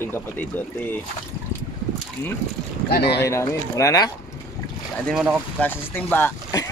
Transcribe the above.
Kapatid, dati. Binuhay namin. Wala na? Hindi mo na ako kasi sa timba.